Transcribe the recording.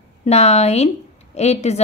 9, 8.